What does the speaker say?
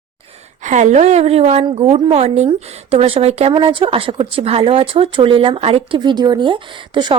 Hello everyone, good morning. তোমরা সবাই কেমন আছো? আশা করছি ভালো আছো। চলে এলাম আরেকটি ভিডিও নিয়ে। তো।